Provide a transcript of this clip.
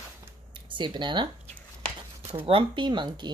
See a banana? Grumpy Monkey.